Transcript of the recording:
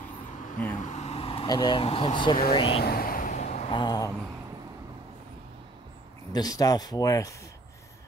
Yeah. And then considering the stuff with